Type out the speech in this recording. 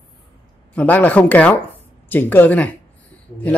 Còn bác là không kéo, chỉnh cơ thế này. Thế.